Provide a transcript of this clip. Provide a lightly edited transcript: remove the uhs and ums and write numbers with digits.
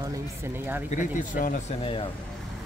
Ona im se ne javi. Kritično ona se ne javlja.